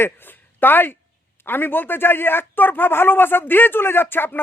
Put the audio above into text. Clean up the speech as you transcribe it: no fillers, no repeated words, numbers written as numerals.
তাই আমি বলতে চাই যে একতরফা ভালোবাসা দিয়ে চলে যাচ্ছে আপনার।